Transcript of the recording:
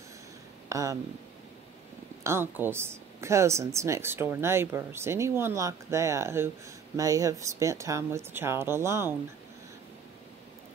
Uncles, cousins, next door neighbors, anyone like that who may have spent time with the child alone.